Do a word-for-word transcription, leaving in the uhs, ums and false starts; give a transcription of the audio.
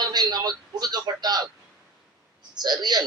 நமக்கு கொடுக்கப்பட்டால் சரியா.